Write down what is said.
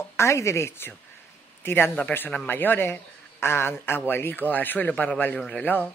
Hay derecho, tirando a personas mayores, a abuelicos al suelo para robarle un reloj.